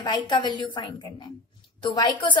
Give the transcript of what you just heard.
Y का value find करना है, तो y को।